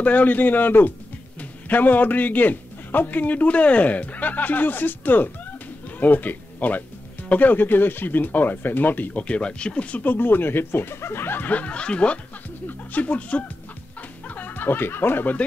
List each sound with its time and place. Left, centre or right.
0.0 s a man's voice: left
10.0 s speech: left
11.4 s speech: left
12.6 s speech: left
14.2 s snicker: left